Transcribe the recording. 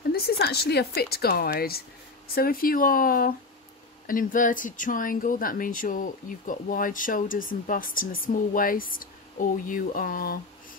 And this is actually a fit guide. So if you are an inverted triangle, that means you've got wide shoulders and bust and a small waist, or you are